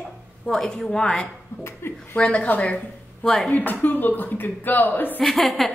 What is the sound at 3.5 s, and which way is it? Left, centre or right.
A man's voice, left.